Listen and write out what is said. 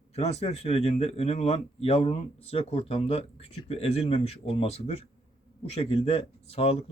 Transfer sürecinde önemli olan yavrunun sıcak ortamda küçük ve ezilmemiş olmasıdır. Bu şekilde sağlıklı.